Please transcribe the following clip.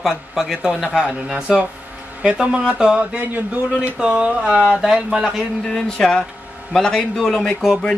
Pag ito naka ano na. So, itong mga to, then yung dulo nito, dahil malaki rin siya, malaki yung dulo, may cover.